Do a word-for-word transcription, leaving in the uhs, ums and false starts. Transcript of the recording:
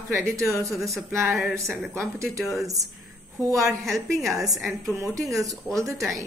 Creditors or the suppliers and the competitors who are helping us and promoting us all the time.